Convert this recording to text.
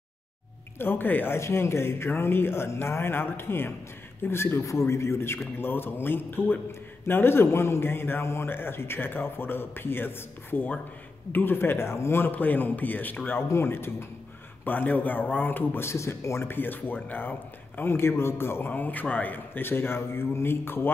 Okay, IGN gave Journey a 9 out of 10. You can see the full review in the description below. It's a link to it. Now, this is one game that I want to actually check out for the PS4. Due to the fact that I want to play it on PS3, I wanted to, but I never got around to it. But since it's on the PS4 now, I'm gonna give it a go. I'm gonna try it. They say it got a unique co-op.